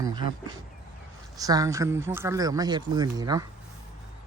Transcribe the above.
ครับ สร้างขึ้นพวกก็เริ่มมาเฮ็ดมื้อนี้เนาะ